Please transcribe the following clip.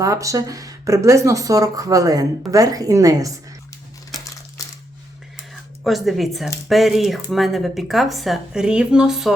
Слабше, приблизно 40 хвилин, верх і низ. Ось дивіться, пиріг в мене випікався рівно 40.